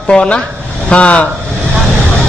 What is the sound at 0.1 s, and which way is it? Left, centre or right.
A man's voice, left.